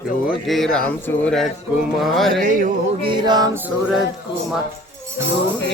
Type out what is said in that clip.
Yogi Ram Surat Kumar. Yogi Ram Surat Kumar. Yogi.